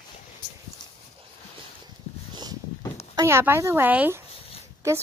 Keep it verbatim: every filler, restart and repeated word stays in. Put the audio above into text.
Oh yeah, by the way, guess